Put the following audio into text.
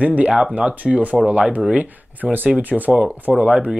the app, not to your photo library. If you want to save it to your photo library, you